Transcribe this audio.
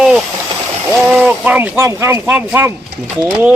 โอ้ความความความความความโอ้โห